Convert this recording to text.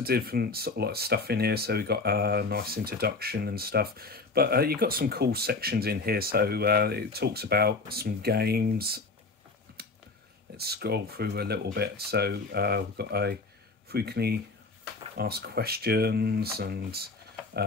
Different sort of like stuff in here, so we've got a nice introduction and stuff, but you've got some cool sections in here. So it talks about some games. Let's scroll through a little bit. So we've got a frequently asked questions and